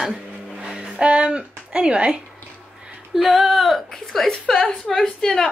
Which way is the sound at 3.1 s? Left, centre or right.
Centre.